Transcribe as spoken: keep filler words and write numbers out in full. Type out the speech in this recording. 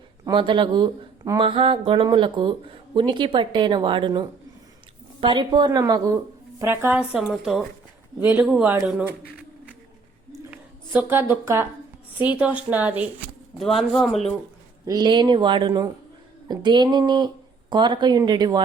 మొదలగు మహాగుణములకు ఉనికి పట్టైన వాడును, పరిపూర్ణమగు ప్రకాశముతో వెలుగువాడును, సుఖ దుఃఖ శీతోష్ణాది ద్వంద్వములు లేనివాడును, దేనిని కోరకయుండెడి.